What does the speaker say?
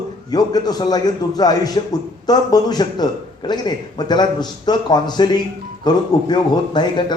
योग्य तो सल्ला घेऊन तुमचं आयुष्य उत्तम बनू शकतं. कळलं की नाही? मग त्याला नुसतं काउन्सिलिंग करून उपयोग होत नाही, कारण त्याला.